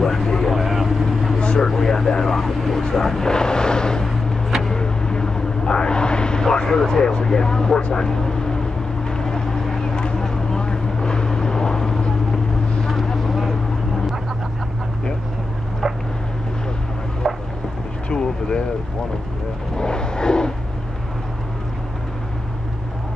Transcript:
Left here. We certainly have that off the port side. All right, watch for the tails again. Port side. Yep. There's two over there, one over there.